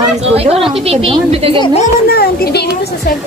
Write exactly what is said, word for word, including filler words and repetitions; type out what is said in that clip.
So, ikaw lang, Pipi. Meron na. Hindi, dito sa cellphone.